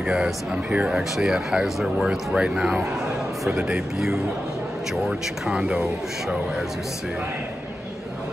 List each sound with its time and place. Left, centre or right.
0.0 s speech: centre
0.7 s speech: right
0.9 s speech: centre